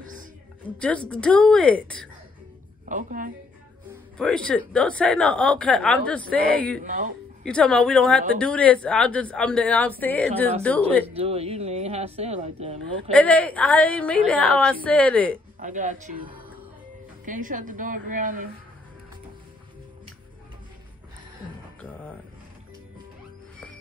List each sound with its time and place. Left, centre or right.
0.0 s music: right
0.7 s speech: centre
2.9 s speech: right
4.2 s speech: centre
6.8 s speech: right
7.4 s speech: centre
11.1 s speech: centre
13.1 s speech: centre
15.6 s speech: right